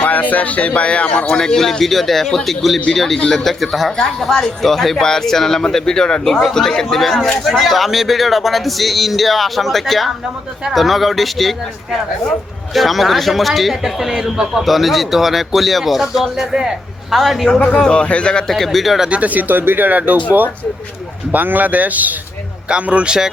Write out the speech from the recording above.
ভাই আছে, সেই ভাই আমার অনেকগুলি ভিডিও দেয়, প্রত্যেকগুলি ভিডিও গুলো দেখতে তাহা। তো সেই ভাইয়ের চ্যানেলের মধ্যে ভিডিওটা ঢুকবো, তো দেখে দিবেন। তো আমি এই ভিডিওটা বানাইতেছি ইন্ডিয়া আসাম থেকে, তো নগাঁও ডিস্ট্রিক্ট সামগ্রী সমষ্টি, তো নিজে তো কলিয়াবর। তো সেই জায়গা থেকে ভিডিওটা দিতেছি। তো এই ভিডিওটা ঢুকবো বাংলাদেশ কামরুল শেখ।